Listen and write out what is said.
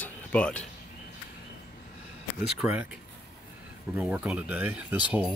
But this crack we're going to work on today, this hole.